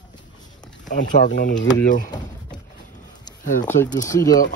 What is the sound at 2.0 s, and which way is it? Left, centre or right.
Door, centre.